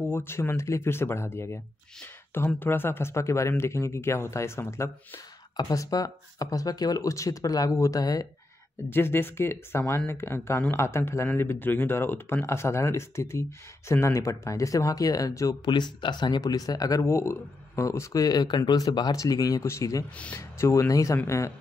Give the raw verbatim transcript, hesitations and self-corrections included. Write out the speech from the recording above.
वो छः मंथ के लिए फिर से बढ़ा दिया गया। तो हम थोड़ा सा अफस्पा के बारे में देखेंगे कि क्या होता है इसका मतलब। अफस्पा अफस्पा केवल उस क्षेत्र पर लागू होता है जिस देश के सामान्य कानून आतंक फैलाने वाले विद्रोहियों द्वारा उत्पन्न असाधारण स्थिति से न निपट पाएँ। जैसे वहाँ की जो पुलिस, स्थानीय पुलिस है, अगर वो उसके कंट्रोल से बाहर चली गई हैं कुछ चीज़ें जो वो नहीं सम।